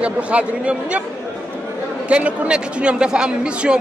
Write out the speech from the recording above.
Abdou Khadre, ñoom ñëpp kenn ku nekk ci ñoom dafa am mission.